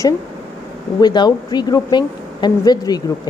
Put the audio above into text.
Without regrouping and with regrouping.